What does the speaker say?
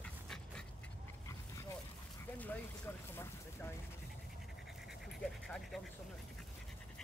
Right, them leaves have got to come off, they're dangerous. Could get tagged on something.